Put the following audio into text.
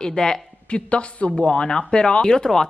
Ed è piuttosto buona, però io l'ho trovata.